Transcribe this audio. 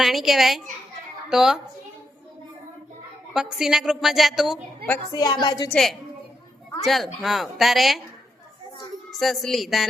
પ્રાણી કહેવાય. તો પક્ષીના ગ્રુપમાં જાતું. પક્ષી આ બાજુ છે. ચલ, હા, તારે સસલી, તારે.